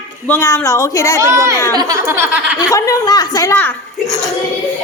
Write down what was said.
บัวงามเหรอ โอเค ได้เป็นบัวงาม อีกคนนึงล่ะ ใส่ล่ะ?